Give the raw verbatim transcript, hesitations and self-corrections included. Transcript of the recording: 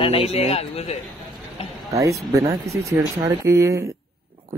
नहीं लेगा। गाइस बिना किसी छेड़छाड़ के ये।